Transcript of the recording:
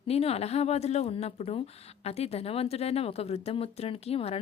నేను అలహాబాదులో ఉన్నప్పుడు అతి ధనవంతుడైన ఒక వృద్ధముత్రునికి మరణం.